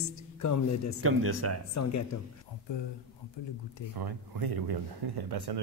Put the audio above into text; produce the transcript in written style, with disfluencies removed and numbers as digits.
Comme le dessert. Comme dessert. Sans gâteau. On peut le goûter. Oui, on est impatient de.